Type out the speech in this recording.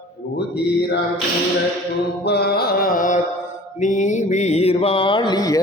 யோகிராம் சூரத்குமார் நீ வீர் வாழிய.